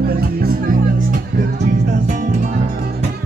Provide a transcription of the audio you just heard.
Estrelas perdidas no mar.